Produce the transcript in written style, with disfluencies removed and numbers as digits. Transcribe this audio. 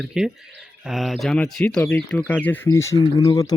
জানাচ্ছি। তবে একটু কাজের ফিনিশিং গুণগত।